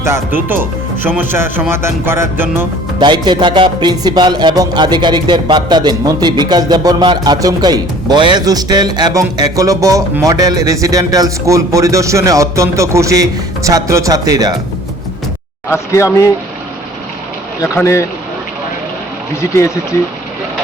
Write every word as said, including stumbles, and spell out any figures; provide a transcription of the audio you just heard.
তা দ্রুত সমস্যা সমাধান করার জন্য দায়িত্বে থাকা প্রিন্সিপাল এবং আধিকারিকদের বার্তা দেন। মন্ত্রী বিকাশ দেববর্মার আচমকাই বয়েজ হোস্টেল এবং একলব্য model residential school পরিদর্শনে অত্যন্ত খুশি ছাত্রছাত্রীরা। আজকে আমি এখানে ভিজিটে এসেছি।